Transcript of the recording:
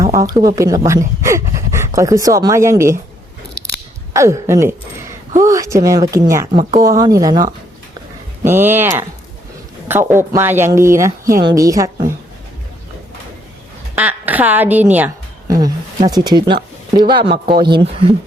เอาคือบ่เป็นละบัดนี้ ข่อยคือซ้อมมาอย่างดี เออ นั่นนี่ โอ้ย จะแม่นว่ากินยาก มะกอเฮานี่แหละเนาะ เนี่ย เขาอบมาอย่างดีนะ แห้งดีคัก อะคาเดเมีย น่าสิถึกเนาะ หรือว่ามะกอหิน